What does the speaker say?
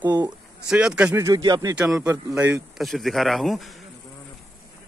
को सैयद कश्मीर जो कि अपने चैनल पर लाइव तस्वीर दिखा रहा हूँ।